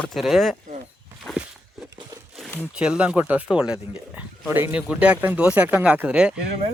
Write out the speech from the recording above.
ಕೊಡ್ತೀರಿ. ಹಿಂಗೆ ಚೆಲ್ದಂಗೆ ಕೊಟ್ಟಷ್ಟು ಒಳ್ಳೇದು. ಹಿಂಗೆ ನೋಡಿ, ಈಗ ನೀವು ಗುಡ್ಡೆ ಹಾಕ್ದಂಗೆ, ದೋಸೆ ಹಾಕ್ದಂಗೆ ಹಾಕಿದ್ರೆ. ಇದ್ರ ಮೇಲೆ.